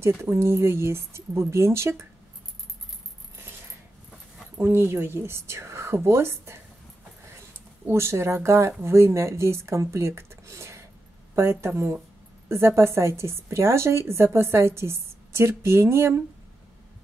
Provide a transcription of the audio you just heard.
У нее есть бубенчик, у нее есть хвост, уши, рога, вымя, весь комплект. Поэтому запасайтесь пряжей, запасайтесь терпением.